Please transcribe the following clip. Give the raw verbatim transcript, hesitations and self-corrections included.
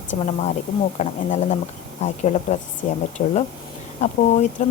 പച്ചമണം മാറി മൂക്കണം, എന്നാലേ നമുക്ക് ബാക്കിയുള്ള പ്രോസസ്സ് ചെയ്യാൻ പറ്റുള്ളൂ. അപ്പോൾ ഇത്ര.